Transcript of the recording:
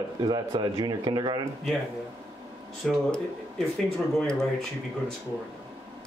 Is that junior kindergarten? Yeah. So if things were going right, she'd be going to school right now.